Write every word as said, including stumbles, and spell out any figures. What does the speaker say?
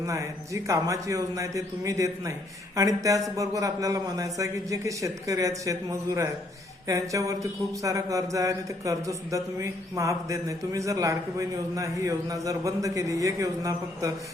आहे, जी कामाची योजना आहे ते तुम्ही देत नाही. आणि त्याचबरोबर आपल्याला म्हणायचं आहे की जे काही शेतकरी आहेत, शेतमजूर आहेत, यांच्यावरती खूप सारं कर्ज आहे आणि ते कर्जसुद्धा तुम्ही माफ देत नाही. तुम्ही जर लाडकी बहीण योजना ही योजना जर बंद केली, एक योजना फक्त.